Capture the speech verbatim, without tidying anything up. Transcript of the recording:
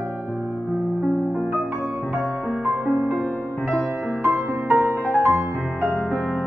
(no speech)